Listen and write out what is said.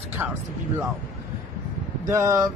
Cars below. The